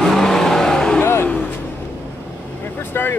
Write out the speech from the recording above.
None. When I first started,